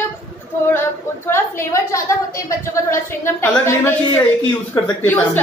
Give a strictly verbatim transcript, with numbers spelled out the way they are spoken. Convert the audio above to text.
थोड़ा थोड़ा फ्लेवर ज्यादा होते हैं बच्चों का, थोड़ा च्युइंगम अलग लेना चाहिए या एक ही यूज कर सकते हैं? यूज।